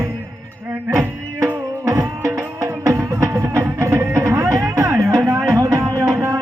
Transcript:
કનૈયો વાલો લાગે. અરે ડાયો ડાયો ડાયો.